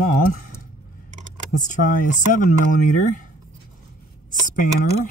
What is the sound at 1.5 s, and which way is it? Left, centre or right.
Speech, left.